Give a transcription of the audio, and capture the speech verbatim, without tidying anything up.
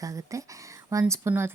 ಆಗುತ್ತೆ. ಒಂದು ಸ್ಪೂನು.